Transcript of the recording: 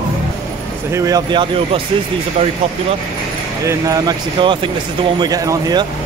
So here we have the Adeo buses. These are very popular in Mexico. I think this is the one we're getting on here.